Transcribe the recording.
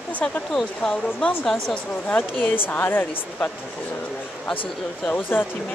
და საქართველოს მთავრობამ განსაზღვრა, რა კი ეს არ არის, ვთქვათ, 30.